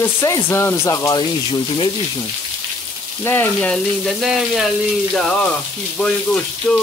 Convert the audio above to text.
6 anos agora, em junho, 1º de junho. Né, minha linda, né, minha linda? Ó, que banho gostoso.